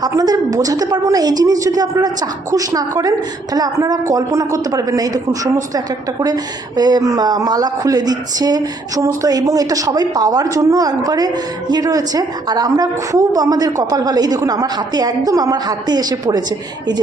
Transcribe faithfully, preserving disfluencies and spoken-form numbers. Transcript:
আপনাদের বোঝাতে পারবো না। এই জিনিস যদি আপনারা চাক্ষুষ না করেন তাহলে আপনারা কল্পনা করতে পারবেন না। এই দেখুন সমস্ত এক একটা করে মালা খুলে দিচ্ছে সমস্ত, এবং এটা সবাই পাওয়ার জন্য একবারে ইয়ে রয়েছে। আর আমরা খুব আমাদের কপাল ভালো, এই দেখুন আমার হাতে, একদম আমার হাতে এসে পড়েছে। এই যে।